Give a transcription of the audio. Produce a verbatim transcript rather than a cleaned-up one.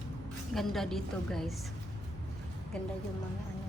Ganda dito, guys. Ganda yung mga ano.